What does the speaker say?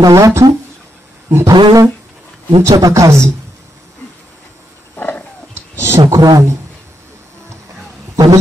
Watu, mpole, mchapa kazi. Shukrani.